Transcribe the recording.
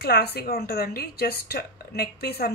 క్లాసీగా ఉంటుందండి. Just neck piece.